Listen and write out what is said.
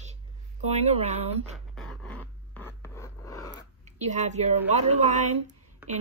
Going around, you have your waterline and